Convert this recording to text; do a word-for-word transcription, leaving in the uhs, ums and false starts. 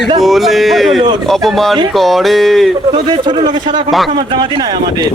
বলে অপমান করে। তোদের ছোট লোকের ছাড়া কোনো সমাজ জামাতি নাই আমাদের।